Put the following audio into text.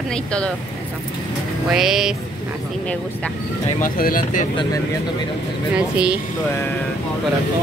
Y todo eso. Pues así me gusta. Ahí más adelante están vendiendo, mira, el mismo. Sí. Corazón.